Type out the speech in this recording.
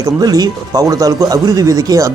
ಕಾರ್ಯಕ್ರಮದಲ್ಲಿ ಪಾವಗಡ ತಾಲೂಕು ಅಭಿವೃದ್ಧಿ ವೇದಿಕೆಯ.